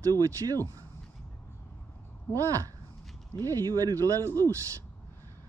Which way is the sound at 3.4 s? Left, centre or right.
Right.